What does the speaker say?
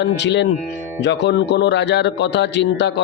ছিলেন। যখন কোনো রাজার কথা চিন্তা।